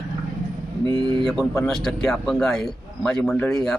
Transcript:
मी 49% अपंग आहे. माझी मंडळी या.